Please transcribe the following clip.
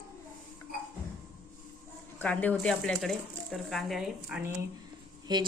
कांदे होते आपल्याकडे, तर कांदे आहे आणि हे.